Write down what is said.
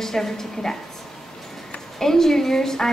Over to cadets. In juniors, I